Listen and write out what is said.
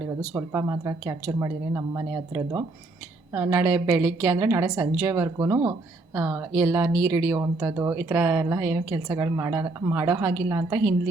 ಇರೋದು ಸ್ವಲ್ಪ ಮಾತ್ರ ಕ್ಯಾಪ್ಚರ್ ಮಾಡಿದ್ದೀನಿ ನಮ್ಮ ಮನೆ ಹತ್ರದ್ದು. ನಾಳೆ ಬೆಳಿಗ್ಗೆ ಅಂದರೆ ನಾಳೆ ಸಂಜೆವರೆಗೂ ಎಲ್ಲ ನೀರು ಹಿಡಿಯುವಂಥದ್ದು ಈ ಥರ ಎಲ್ಲ ಏನು ಕೆಲಸಗಳು ಮಾಡೋ ಹಾಗಿಲ್ಲ ಅಂತ. ಹಿಂದಿನ.